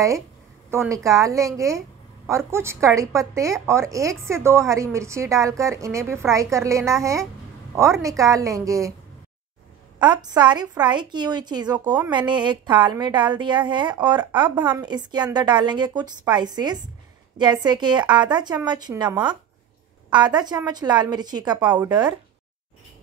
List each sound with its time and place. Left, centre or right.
0.7 s a woman's voice: centre
9.9 s a woman's voice: centre